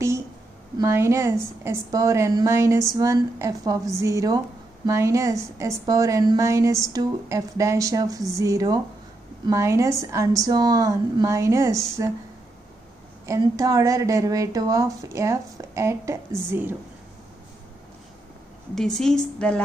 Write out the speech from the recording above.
T minus s power n minus 1 f of 0 minus s power n minus 2 f dash of 0 minus and so on minus nth order derivative of f at 0. This is the